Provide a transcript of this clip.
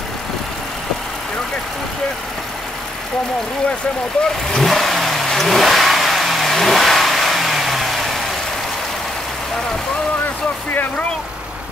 Quiero que escuches cómo ruge ese motor. Para todos esos fiebrú.